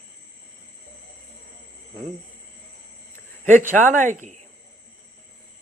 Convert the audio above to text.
हं? हे छान आहे की.